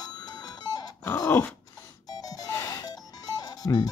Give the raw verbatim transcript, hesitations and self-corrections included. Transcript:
Oh.